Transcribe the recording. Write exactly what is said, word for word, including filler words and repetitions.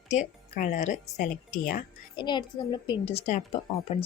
Colour select ചെയ്യുക. ഇനി അടുത്ത് നമ്മൾ Pinterest app open.